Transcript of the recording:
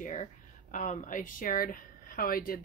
Year. I shared how I did.